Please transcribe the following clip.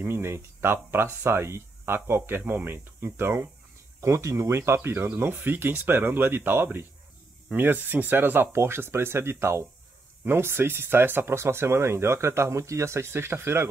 Iminente, tá pra sair a qualquer momento. Então, continuem papirando, não fiquem esperando o edital abrir. Minhas sinceras apostas para esse edital. Não sei se sai essa próxima semana ainda. Eu acreditava muito que ia sair sexta-feira agora.